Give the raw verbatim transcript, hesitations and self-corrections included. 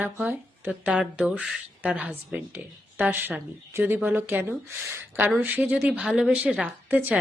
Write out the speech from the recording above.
হয় তো তার দোষ তার হাজবেন্ডের, তার স্বামী। যদি বলো কেন? কারণ সে যদি ভালোবেসে রাখতে চায়।